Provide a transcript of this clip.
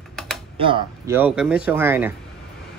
Rồi, vô cái mic số 2 nè.